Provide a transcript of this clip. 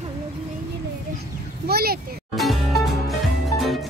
हम लोग नहीं ले रहे, वो लेते हैं।